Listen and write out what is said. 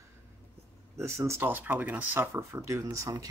This install is probably going to suffer for doing this on